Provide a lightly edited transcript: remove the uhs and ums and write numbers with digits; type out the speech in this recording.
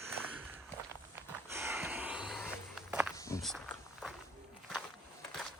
Ось так.